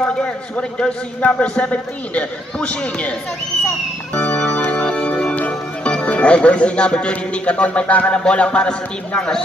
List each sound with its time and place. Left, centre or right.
0.0 s a man's voice: left
4.4 s music: left
7.9 s a man's voice: left